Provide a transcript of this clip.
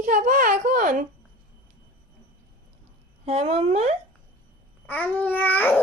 খাবা এখন? হ্যাঁ মাম্মা।